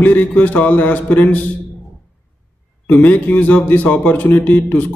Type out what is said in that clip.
Request all the aspirants to make use of this opportunity to